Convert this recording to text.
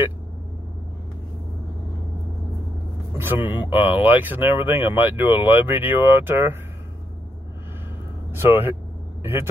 Some likes and everything, I might do a live video out there. So hit